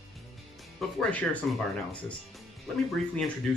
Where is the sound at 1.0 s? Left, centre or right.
Centre.